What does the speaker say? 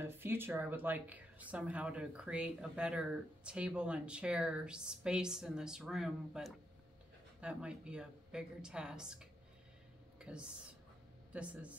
The future, I would like somehow to create a better table and chair space in this room, but that might be a bigger task because this is